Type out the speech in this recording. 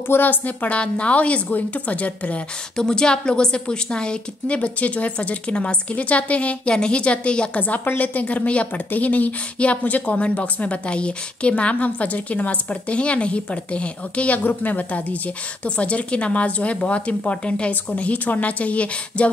पूरा उसने पढ़ा। Now he is going to Fajr prayer। तो मुझे आप लोगों से पूछना है, कितने बच्चे जो है फजर की नमाज़ के लिए जाते हैं या नहीं जाते, या कज़ा पढ़ लेते हैं घर में या पढ़ते ही नहीं? ये आप मुझे कमेंट बॉक्स में बताइए कि मैम, हम फजर की नमाज़ पढ़ते हैं या नहीं पढ़ते हैं, ओके, या ग्रुप में बता दीजिए। तो फजर की नमाज़ जो है बहुत इंपॉर्टेंट है, इसको नहीं छोड़ना चाहिए। जब।